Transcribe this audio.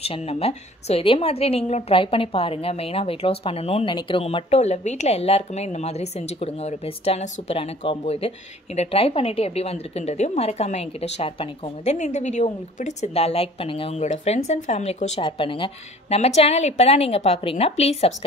நம்ம. ஸோ இதே மாதிரி நீங்களும் ட்ரை பண்ணி பாருங்கள். மெயினாக வெயிட் லாஸ் பண்ணணும்னு நினைக்கிறவங்க மட்டும் இல்லை, வீட்டில் எல்லாருக்குமே இந்த மாதிரி செஞ்சு கொடுங்க. ஒரு பெஸ்ட்டான சூப்பரான காம்போ இது. இதை ட்ரை பண்ணிவிட்டு எப்படி வந்திருக்குன்றதையும் மறக்காமல் என்கிட்ட ஷேர் பண்ணிக்கோங்க. தென் இந்த வீடியோ உங்களுக்கு பிடிச்சிருந்தா லைக் பண்ணுங்கள், உங்களோட ஃப்ரெண்ட்ஸ் அண்ட் ஃபேமிலிக்கும் ஷேர் பண்ணுங்கள். நம்ம சேனல் இப்போ தான் நீங்கள் பார்க்குறீங்கன்னா ப்ளீஸ் சப்ஸ்கிரைப்.